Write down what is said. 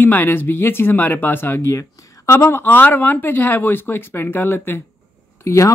Minus B, ये चीज़ हमारे पास आ गई है। अब हम R1 पे जो है वो इसको एक्सपेंड कर लेते हैं। तो यहाँ।